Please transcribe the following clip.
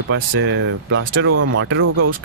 पास plaster होगा, mortar होगा, उस।